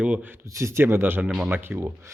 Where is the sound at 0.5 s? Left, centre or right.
Right.